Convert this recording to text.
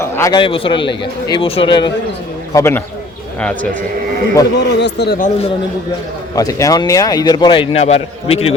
আগামী বছরের লেগে, এই বছরের হবে না। আচ্ছা আচ্ছা। আচ্ছা, এখন নিয়ে ঈদের পরে এই আবার বিক্রি।